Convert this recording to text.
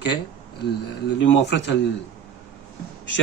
اللي موفرتها.